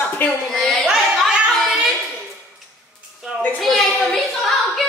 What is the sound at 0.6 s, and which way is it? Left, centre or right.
Speech, centre.